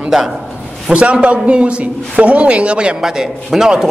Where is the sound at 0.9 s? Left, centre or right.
Right.